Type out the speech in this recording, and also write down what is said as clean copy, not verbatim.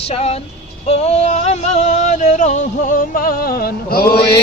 শান ও আমার রহমান। হয়ে।